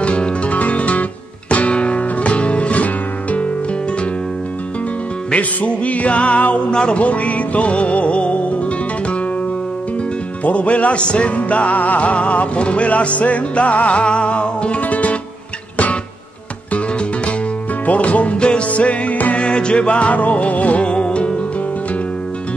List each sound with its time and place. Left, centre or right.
0.0 s music: left
5.3 s music: left
6.7 s music: left
7.0 s music: left
10.4 s music: left
14.8 s music: left
17.8 s music: left
19.4 s music: left